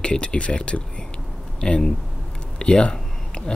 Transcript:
Effectively. And yeah.